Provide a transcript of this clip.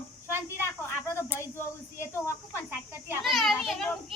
શાંતિ રાખો, આપણે તો ભાઈ જોવું છે, એ તો હોક પંચાયત કરતી આપણે. આવી.